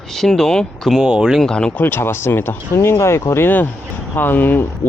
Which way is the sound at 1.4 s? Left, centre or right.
Centre.